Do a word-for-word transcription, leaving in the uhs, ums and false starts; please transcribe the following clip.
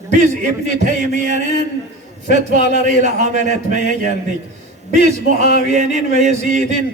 Biz İbn Teymiye'nin fetvalarıyla amel etmeye geldik. Biz Muaviye'nin ve Yezid'in.